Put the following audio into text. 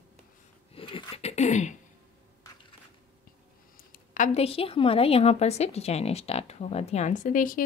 अब देखिए हमारा यहाँ पर से डिजाइन स्टार्ट होगा, ध्यान से देखिए।